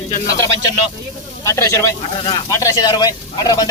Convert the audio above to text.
1795, 1800 रुपये, 1810 रुपये, 1815.